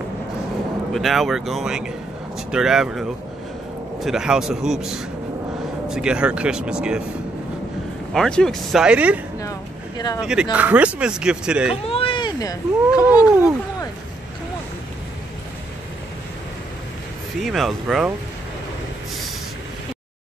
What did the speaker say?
But now we're going to 3rd Avenue to the House of Hoops to get her Christmas gift. Aren't you excited? No. Get out. You get a Christmas gift today. Come on. Come on, come on, come on. Come on. Females, bro.